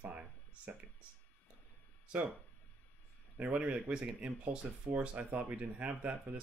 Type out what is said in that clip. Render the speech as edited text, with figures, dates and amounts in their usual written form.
5 seconds. So, now you're wondering, like, wait a second, impulsive force, I thought we didn't have that for this.